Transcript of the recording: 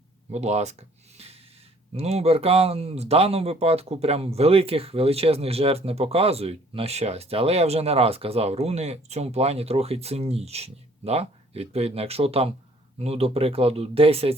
Будь ласка. Ну, Беркан в даному випадку прям великих, величезних жертв не показують, на щастя. Але я вже не раз казав, руни в цьому плані трохи цинічні. Да? Відповідно, якщо там, ну, до прикладу, 10